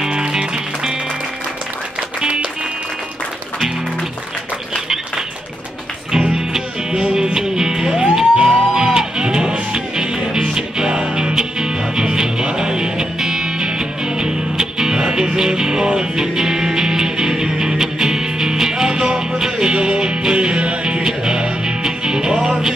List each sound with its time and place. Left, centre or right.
0.1 s music: right
6.9 s music: right